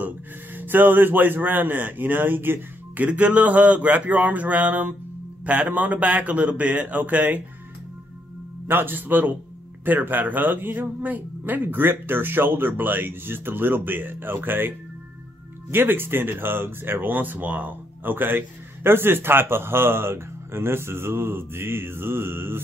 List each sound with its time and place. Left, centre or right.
0.6 s speech: right
3.1 s speech: centre
8.6 s speech: right
15.7 s speech: right